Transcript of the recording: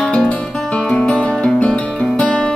(no speech)